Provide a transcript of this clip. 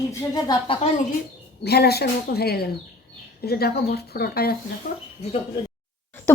নিজে দাঁতটা করে নিজে ভ্যানাসের মতো হয়ে গেল। এই যে দেখো, ফটোটাই আছে, দেখো জুতো। তো।